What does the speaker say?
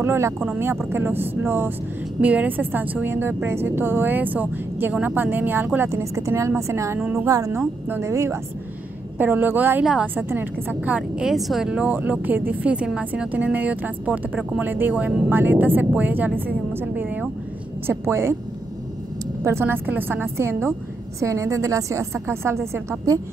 Lo de la economía, porque los víveres están subiendo de precio y todo eso. Llega una pandemia, algo la tienes que tener almacenada en un lugar, ¿no? Donde vivas. Pero luego de ahí la vas a tener que sacar. Eso es lo que es difícil, más si no tienes medio de transporte. Pero como les digo, en maleta se puede, ya les hicimos el video, se puede. Personas que lo están haciendo, se vienen desde la ciudad hasta acá, hasta el desierto a pie.